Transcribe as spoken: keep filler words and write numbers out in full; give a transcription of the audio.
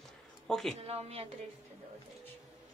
Ok. De la o mie trei sute douăzeci.